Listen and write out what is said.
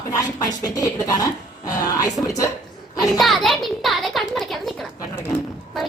അപ്പൊ ഞാൻ ഈ പണിഷ്മെന്റ് ഏറ്റെടുക്കാണ്. ഐസ് പിടിച്ച് മിണ്ടാതെ മിണ്ടാതെ കണ്ണടയ്ക്കാതെ നിൽക്കണം. കണ്ണടയ്ക്കാൻ നിൽക്കണം.